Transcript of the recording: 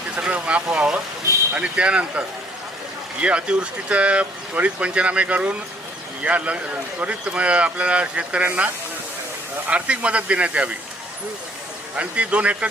ते सगळं माफ व्हावं आणि त्यानंतर हे अतिवृष्टीचं त्वरित पंचनामे करून या त्वरित आपल्याला शेतकऱ्यांना आर्थिक मदत देण्यात यावी आणि ती 2 हेक्टर.